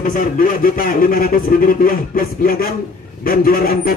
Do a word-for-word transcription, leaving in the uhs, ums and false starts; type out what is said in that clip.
Sebesar dua juta lima ratus ribu rupiah plus piagam, dan juara empat.